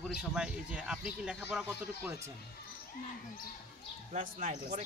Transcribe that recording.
করি সবাই। এই যে আপনি কি লেখাপড়া কতটুকু করেছেন? ক্লাস 9। পরে।